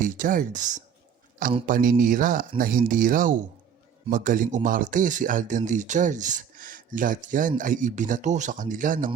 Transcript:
Richards. Ang paninira na hindi raw magaling umarte si Alden Richards. Lahat yan ay ibinato sa kanila ng